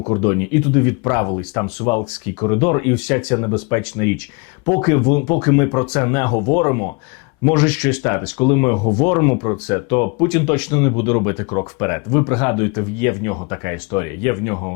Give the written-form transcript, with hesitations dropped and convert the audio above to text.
Кордоні, і туди відправились, там Сувалкський коридор і вся ця небезпечна річ. Поки ми про це не говоримо, може щось статись. Коли ми говоримо про це, то Путін точно не буде робити крок вперед. Ви пригадуєте, є в нього така історія, є в нього.